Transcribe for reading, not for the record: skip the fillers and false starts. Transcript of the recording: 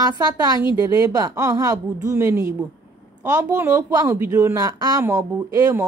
Asatọ anyị dere ebe a, ọ ha bụ ụdaume n'Igbo. Ọ bụrụ na okwu ahụ bidoro na a maọbụ e.